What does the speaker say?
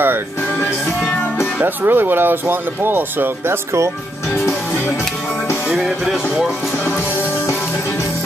That's really what I was wanting to pull, so that's cool. Even if it is warped.